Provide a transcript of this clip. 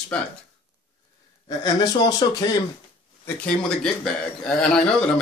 Expect. And this also came with a gig bag. And I know that I'm